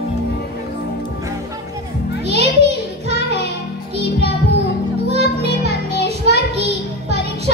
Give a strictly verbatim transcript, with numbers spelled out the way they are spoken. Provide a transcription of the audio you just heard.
ये भी लिखा है कि प्रभु तू अपने परमेश्वर की परीक्षा।